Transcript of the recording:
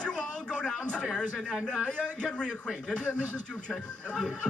You all go downstairs and get reacquainted. Mrs. Dubček, please.